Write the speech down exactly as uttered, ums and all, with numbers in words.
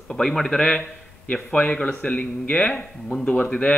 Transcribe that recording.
By ಮಾಡಿದ್ದಾರೆ. F I ಐಗಳ ಸೆಲ್ಲಿಂಗ್ಗೆ ಮುಂದುವರೆದಿದೆ.